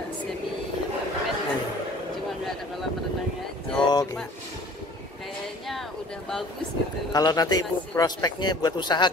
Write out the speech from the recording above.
Semi apartemen ya. Cuma nggak ada kolam renangnya aja. Cuma kayaknya udah bagus gitu. Kalau nanti Ibu prospeknya buat usaha.